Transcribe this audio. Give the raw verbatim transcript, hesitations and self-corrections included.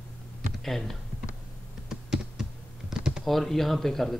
N और यहाँ पे कर देता।